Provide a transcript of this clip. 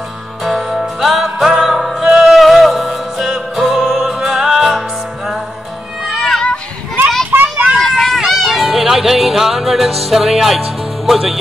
Far from the homes of cold rocks pine. In 1878 was a